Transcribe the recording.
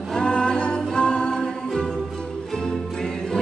Butterflies.